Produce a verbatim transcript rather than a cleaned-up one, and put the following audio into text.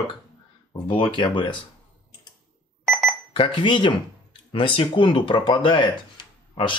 В блоке А Б С. Как видим, на секунду пропадает ошибка.